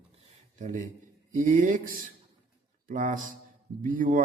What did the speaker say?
তাহলে X plus B.